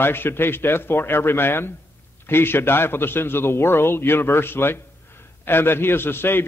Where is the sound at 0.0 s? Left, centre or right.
Left.